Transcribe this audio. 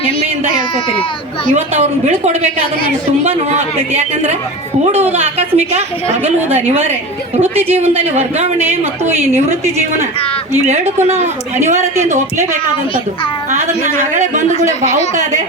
ಹೆಮ್ಮೆಯಿಂದ ಹೇಳ್ಕೊತೀನಿ. ಇವತ್ತು ಅವ್ರನ್ನ ಬೀಳ್ಕೊಡ್ಬೇಕಾದ್ರೆ ನನಗೆ ತುಂಬಾ ನೋವಾಗ್ತೈತಿ. ಯಾಕಂದ್ರೆ ಕೂಡುವುದು ಆಕಸ್ಮಿಕ, ಅಗಲುವುದು ಅನಿವಾರ್ಯ. ವೃತ್ತಿ ಜೀವನದಲ್ಲಿ ವರ್ಗಾವಣೆ ಮತ್ತು ಈ ನಿವೃತ್ತಿ ಜೀವನ ಇವೆರಡಕ್ಕೂ ನಾವು ಅನಿವಾರ್ಯತೆಯಿಂದ ಒಪ್ಲೇಬೇಕಾದಂಥದ್ದು. ಆದ್ರೆ ನಾನು ಆಗಲೇ ಬಂಧುಗಳೇ ಭಾವುಕ ಆದೆ.